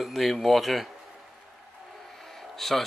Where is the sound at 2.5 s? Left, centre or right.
Centre.